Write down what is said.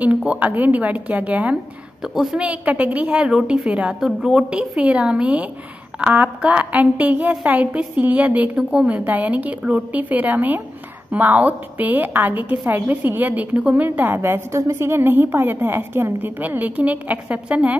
इनको again divide किया गया है। तो उसमें एक कैटेगरी है रोटीफेरा। तो रोटीफेरा में आपका एंटीरियर साइड पे सीलिया देखने को मिलता है, यानी कि रोटीफेरा में माउथ पे आगे के साइड में सीलिया देखने को मिलता है। वैसे तो उसमें सीलिया नहीं पाया जाता है एस्कीहेलमिन्थीस में, लेकिन एक एक्सेप्शन है।